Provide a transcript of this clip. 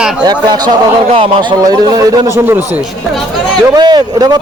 1,07,000 গা, মাশাআল্লাহ। এটা অনেক সুন্দর হয়েছে। কেউ ভাই, এটা কত?